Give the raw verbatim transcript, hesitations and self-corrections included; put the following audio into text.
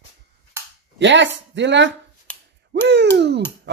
Yes, Dilla. Woo!